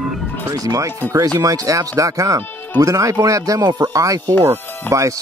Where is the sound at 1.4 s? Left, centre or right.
Right.